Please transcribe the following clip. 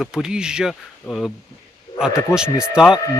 Запоріжжя, а також міста.